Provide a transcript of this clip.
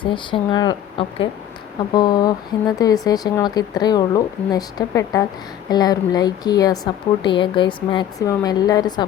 വിശേഷങ്ങൾ ഒക്കെ. അപ്പോൾ ഇന്നത്തെ വിശേഷങ്ങളൊക്കെ ഇത്രയേ ഉള്ളൂ. ഇന്ന് ഇഷ്ടപ്പെട്ടാൽ എല്ലാവരും ലൈക്ക് ചെയ്യുക, സപ്പോർട്ട് ചെയ്യുക ഗൈസ്. മാക്സിമം എല്ലാവരും.